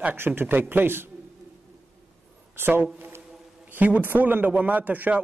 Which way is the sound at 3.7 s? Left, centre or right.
Right.